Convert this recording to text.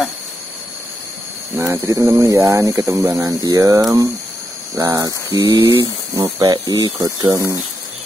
Nah, jadi teman-teman ya, ini ketemu Mbah Ngantiem lagi ngopeki godhong.